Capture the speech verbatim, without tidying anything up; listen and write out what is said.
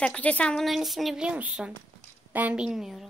Kuzey, sen bunların ismini biliyor musun? Ben bilmiyorum.